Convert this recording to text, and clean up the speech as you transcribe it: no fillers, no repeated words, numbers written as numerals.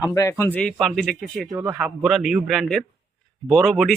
আমরা এখন যেই পাম্পটি দেখতেছি এটি হলো হাফ গোড়া লিউ ব্র্যান্ডের বড় বডি।